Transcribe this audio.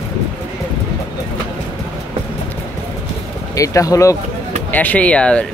এটা হলো অ্যাশে।